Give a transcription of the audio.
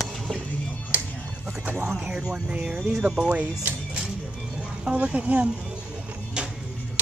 Look at the long-haired one there. These are the boys. Oh, look at him.